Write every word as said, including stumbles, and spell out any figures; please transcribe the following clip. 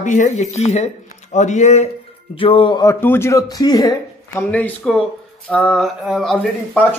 है, ये की है। और ये जो to zero three है, हमने इसको ऑलरेडी पांच।